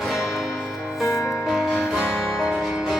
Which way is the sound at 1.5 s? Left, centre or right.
Centre.